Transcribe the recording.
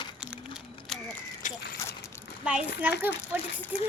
നമുക്ക് പൊട്ടിച്ചിട്ട്.